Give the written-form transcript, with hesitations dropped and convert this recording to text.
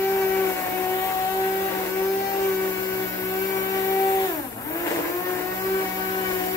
(no speech)